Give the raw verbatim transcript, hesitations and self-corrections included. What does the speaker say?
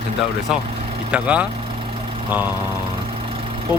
된다 그래서 이따가 어,